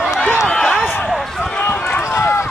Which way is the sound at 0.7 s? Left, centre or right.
Centre.